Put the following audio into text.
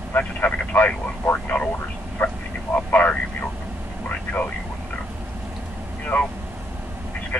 Not just having a title and barking out orders and threatening you, I'll fire you if you don't do what I tell you. And, you know, it's getting